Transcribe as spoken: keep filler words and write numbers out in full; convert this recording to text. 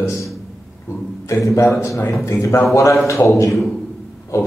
This. Think about it tonight. Think about what I've told you.